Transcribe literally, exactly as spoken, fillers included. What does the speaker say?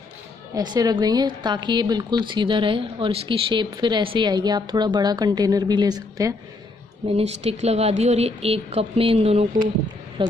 ऐसे रख देंगे ताकि ये बिल्कुल सीधा रहे और इसकी शेप फिर ऐसे ही आएगी। आप थोड़ा बड़ा कंटेनर भी ले सकते हैं। मैंने स्टिक लगा दी और ये एक कप में इन दोनों को रख।